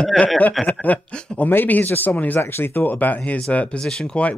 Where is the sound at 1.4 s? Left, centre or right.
Left.